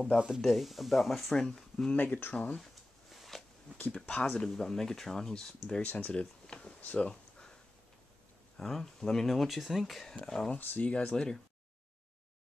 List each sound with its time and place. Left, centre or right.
0.4 s speech: centre
1.5 s speech: centre
2.0 s speech: left
2.3 s speech: left
3.1 s a sound: centre
3.9 s speech: centre
5.7 s speech: left
6.8 s speech: left
7.1 s a sound: centre
8.5 s speech: centre
10.6 s speech: left
11.1 s speech: centre